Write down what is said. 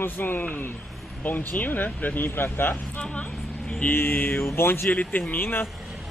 Um bondinho, né, pra vir pra cá. E o bonde ele termina.